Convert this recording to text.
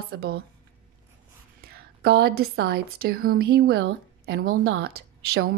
Possible. God decides to whom he will and will not show